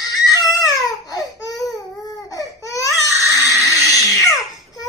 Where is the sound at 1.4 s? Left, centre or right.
Left.